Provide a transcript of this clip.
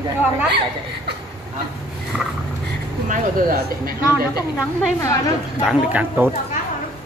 Ngon lắm. Máy của tôi là chạy mạnh. Ngon, nó không đắng mấy mà. Đắng thì càng tốt.